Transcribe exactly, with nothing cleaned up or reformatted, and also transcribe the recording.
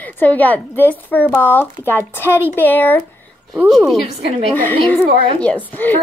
So we got this fur ball. We got teddy bear. Ooh. You're just gonna make up names for him? Yes.